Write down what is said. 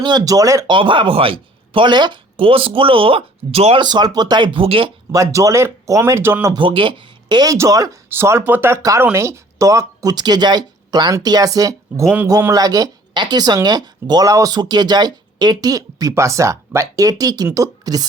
জলের অভাব হয়, ফলে কোষগুলো জল স্বল্পতায় ভুগে বা জলের কমের জন্য ভোগে। এই জল স্বল্পতার কারণেই ত্বক কুঁচকে যায়, ক্লান্তি আসে, ঘুম ঘুম লাগে, একই সঙ্গে গলাও শুকিয়ে যায়। এটি পিপাসা বা এটি কিন্তু তৃষ্ণা।